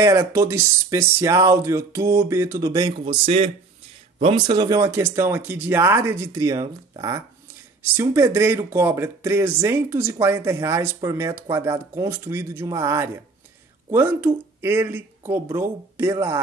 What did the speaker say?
Galera toda especial do YouTube, tudo bem com você? Vamos resolver uma questão aqui de área de triângulo, tá? Se um pedreiro cobra R$ 340 por metro quadrado construído de uma área, quanto ele cobrou pela